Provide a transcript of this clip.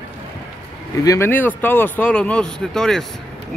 Y bienvenidos todos los nuevos suscriptores.